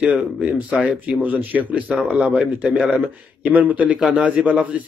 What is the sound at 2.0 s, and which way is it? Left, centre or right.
Speech, right.